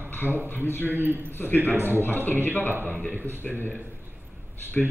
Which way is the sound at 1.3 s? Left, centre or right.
Left.